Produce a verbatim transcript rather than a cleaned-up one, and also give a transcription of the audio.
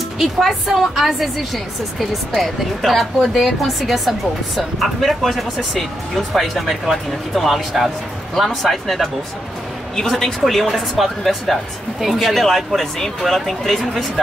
E quais são as exigências que eles pedem Então, para poder conseguir essa bolsa? A primeira coisa é você ser de um dos países da América Latina que estão lá listados, lá no site, né, da bolsa. E você tem que escolher uma dessas quatro universidades. Entendi. Porque a Adelaide, por exemplo, ela tem três universidades.